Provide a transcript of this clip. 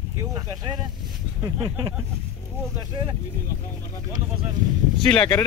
¿Qué hubo carrera? ¿Hubo carrera? Sí, la carrera.